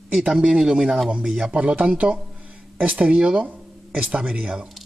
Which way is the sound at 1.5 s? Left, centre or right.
Right.